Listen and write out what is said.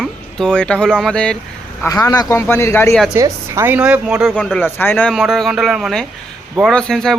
তো এটা হলো আমাদের আহানা কোম্পানির গাড়ি আছে, sine wave motor controller. Sine wave motor controller মানে বড় সেন্সার।